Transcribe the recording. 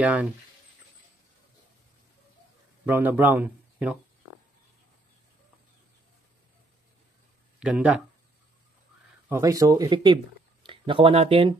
Yan. Brown na brown, you know. Ganda. Okay, so effective. Nakuha natin.